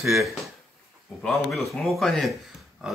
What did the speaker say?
Je u planu bilo smokanje, ali